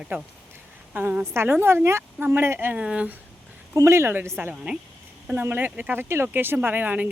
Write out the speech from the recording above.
കേട്ടോ. സ്ഥലമെന്ന് പറഞ്ഞാൽ നമ്മുടെ കുമളിയിലുള്ളൊരു സ്ഥലമാണേ. അപ്പം നമ്മൾ കറക്റ്റ് ലൊക്കേഷൻ പറയുവാണെങ്കിൽ.